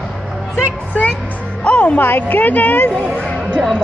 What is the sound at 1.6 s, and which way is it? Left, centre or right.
Speech, left.